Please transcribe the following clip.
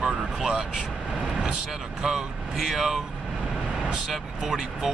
Inverter clutch. It set a code PO744.